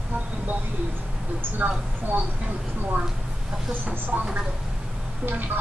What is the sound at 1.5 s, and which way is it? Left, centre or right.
Speech, right.